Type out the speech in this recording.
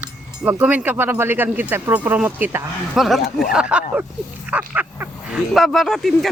Mag-comment ka para balikan kita, pro-promote kita. Hindi ako ata. Babaratin ka.